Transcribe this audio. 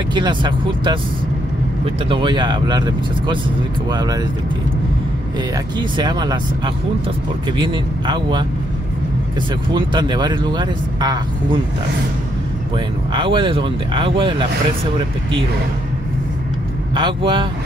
Aquí en las Ajuntas, ahorita no voy a hablar de muchas cosas, lo único que voy a hablar es de que aquí se llaman las Ajuntas porque vienen agua que se juntan de varios lugares, ajuntas. Bueno, ¿agua de dónde? Agua de la presa Urepetiro. Agua